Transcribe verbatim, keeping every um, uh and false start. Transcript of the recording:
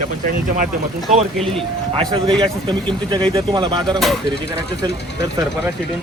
आपण चॅनलच्या माध्यमातून कव्हर केलेली. अशाच गाई, अशाच कमी किमतीच्या गाई जर तुम्हाला बाजारामध्ये खरेदी करायची असेल तर सरफराज शेट.